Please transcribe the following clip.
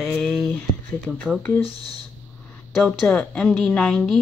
If it can focus, Delta MD-90.